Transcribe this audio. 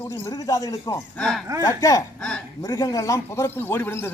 மிருக ஜாதிகளுக்கும் கேட்க மிருகங்கள் எல்லாம் புதருக்குள் ஓடி விழுந்தது.